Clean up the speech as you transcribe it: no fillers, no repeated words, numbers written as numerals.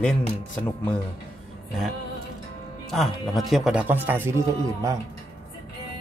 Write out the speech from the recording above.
เล่นสนุกมือ นะฮะ เรามาเทียบกับ Dragon Star Series ตัวอื่นบ้าง